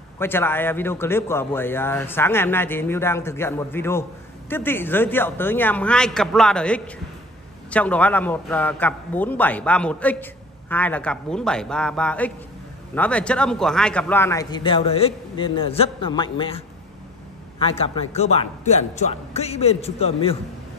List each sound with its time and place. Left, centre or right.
0.2 s a man's voice: centre